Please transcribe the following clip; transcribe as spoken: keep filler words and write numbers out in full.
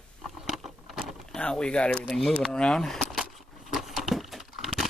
Now we got everything moving around.